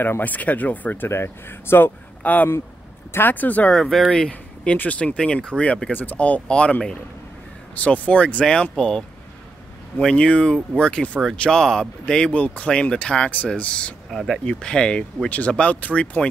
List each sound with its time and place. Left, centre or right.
0.2 s speech: left
2.2 s speech: left
3.7 s speech: centre
14.1 s speech: centre
14.4 s speech: centre